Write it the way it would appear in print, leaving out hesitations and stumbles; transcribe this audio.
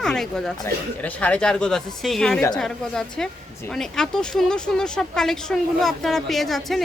2.5 গজ আছে। 2.5 গজ। এটা 4.5 গজ আছে, sea green colour. 4.5 গজ আছে। মানে এত সুন্দর সুন্দর সব কালেকশনগুলো আপনারা পেয়ে যাচ্ছেন।